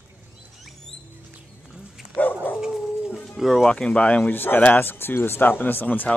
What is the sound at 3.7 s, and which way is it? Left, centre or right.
Speech, left.